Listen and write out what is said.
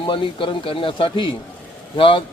अंबानीकरण करण्यासाठी ह्या.